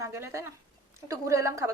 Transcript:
না গেলে, তাই না? একটু ঘুরে এলাম, খাবার।